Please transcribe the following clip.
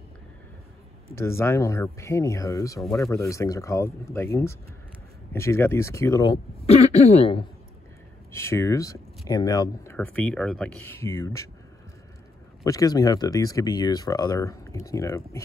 Design on her pantyhose or whatever those things are called, leggings. And she's got these cute little shoes, and now her feet are like huge, which gives me hope that these could be used for other, you know,